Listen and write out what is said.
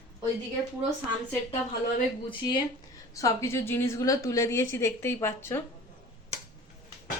ওইদিকে পুরো সানসেটটা ভালোভাবে গুছিয়ে সব কিছু জিনিসগুলো তুলে দিয়েছি, দেখতেই পাচ্ছ।